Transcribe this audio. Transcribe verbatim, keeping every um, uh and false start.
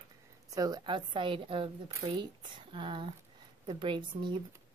So outside of the plate, uh, the Braves need